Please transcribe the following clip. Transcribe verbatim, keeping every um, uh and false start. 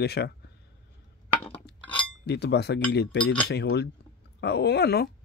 Siya. Dito ba sa gilid, pwede na siya i-hold? Ah, oo nga, no?